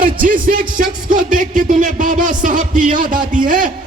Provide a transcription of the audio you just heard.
जिस एक शख्स को देख के तुम्हें बाबा साहब की याद आती है।